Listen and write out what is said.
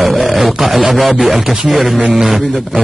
إلقاء الأذى بالكثير من.